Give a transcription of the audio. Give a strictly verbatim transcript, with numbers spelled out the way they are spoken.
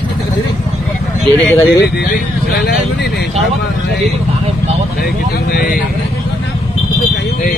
Dili sila dili. Dili. Sila mo ni sama nay. Nay kitunay. Nay.